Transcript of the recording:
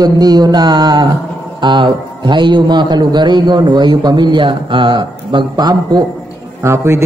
Niyo na ha iyo mga kalugaringon o ha iyo pamilya magpaampo, pwede.